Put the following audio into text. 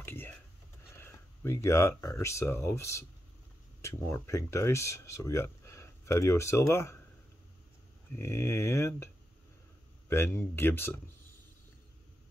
We got ourselves two more pink dice. So we got Fabio Silva and Ben Gibson.